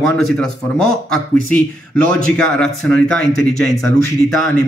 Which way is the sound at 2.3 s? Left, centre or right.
Centre.